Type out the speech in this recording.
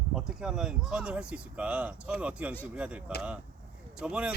어떻게 하면 턴을 할 수 있을까? 처음에 어떻게 연습을 해야 될까? 저번에.